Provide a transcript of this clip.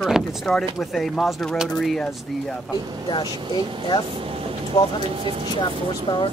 Correct. It started with a Mazda rotary as the 8-8F, 1250 shaft horsepower.